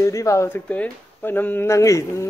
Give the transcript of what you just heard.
Đi vào thực tế. Vậy là nghỉ.